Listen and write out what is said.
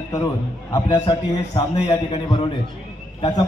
करून आपल्यासाठी हे सामने या ठिकाणी भरवले. त्याचा.